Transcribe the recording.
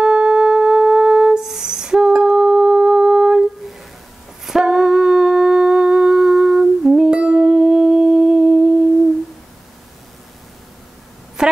Sol, Fa, Mi.